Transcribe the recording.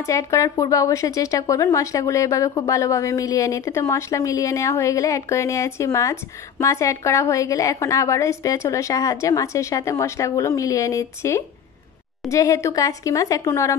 Add করার পূর্বে অবশ্যই চেষ্টা করবেন মশলাগুলো এভাবে খুব ভালোভাবে মিলিয়ে নিতে। তো মশলা মিলিয়ে নেওয়া হয়ে গেলে অ্যাড করে নিয়েছি মাছ। মাছ অ্যাড করা হয়ে গেলে এখন আবারও স্প্যাচুলার সাহায্যে মাছের সাথে মশলাগুলো মিলিয়ে নিচ্ছি। যেহেতু কাসকি মাছ একটু নরম।